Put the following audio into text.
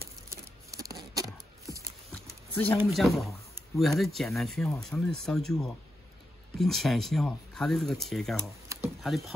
之前我们讲过哈，为啥子剑南春哈相对少酒哈，跟前心哈，它的这个铁杆哈，它的跑。